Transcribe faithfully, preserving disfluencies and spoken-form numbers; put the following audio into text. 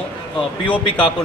POP కాకుండా.